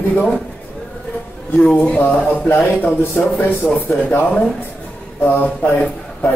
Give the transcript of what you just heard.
Indigo. You apply it on the surface of the garment by